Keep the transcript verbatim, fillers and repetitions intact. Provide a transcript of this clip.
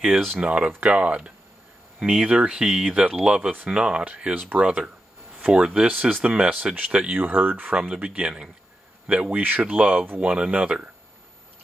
is not of God, neither he that loveth not his brother. For this is the message that you heard from the beginning, that we should love one another.